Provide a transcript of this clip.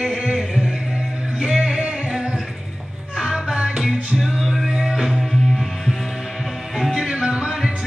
Yeah, I'll buy you jewelry and give you my money.